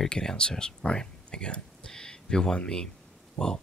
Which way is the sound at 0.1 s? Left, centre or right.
Centre.